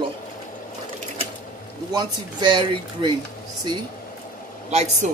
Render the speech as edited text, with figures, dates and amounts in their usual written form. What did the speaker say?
You want it very green, see, like so.